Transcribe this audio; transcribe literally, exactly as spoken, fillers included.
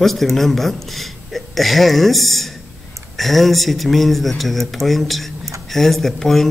Positive number. Hence, hence it means that the point, hence the point.